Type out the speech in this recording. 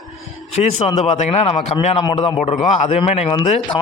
Fees வந்து பார்த்திங்கன்னா நம்ம கம்மியான அமௌண்ட்டு தான் போட்டிருக்கோம். அதுவுமே நீங்கள் வந்து.